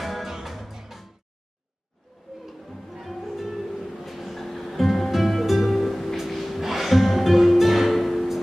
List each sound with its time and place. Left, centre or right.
0.0 s music: centre
2.9 s music: centre